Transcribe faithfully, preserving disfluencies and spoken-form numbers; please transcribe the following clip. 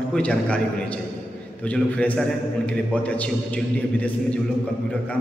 पूरी जानकारी होनी चाहिए। तो जो लोग फ्रेशर हैं उनके लिए बहुत ही अच्छी अपॉर्चुनिटी है विदेश में जो लोग कंप्यूटर काम।